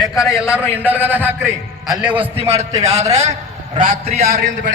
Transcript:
ಬೇಕಾದ್ರೆ ಎಲ್ಲಾರು ಇಂಡಲ್ಗದಾಗ ಹಾಕ್ರಿ, ಅಲ್ಲೇ ವಸ್ತಿ ಮಾಡ್ತೇವೆ. ಆದ್ರ ರಾತ್ರಿ 6ರಿಂದ.